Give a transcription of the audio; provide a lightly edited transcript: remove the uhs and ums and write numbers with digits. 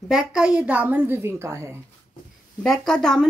Back का ये दामन विविंग का है, बैक का दामन।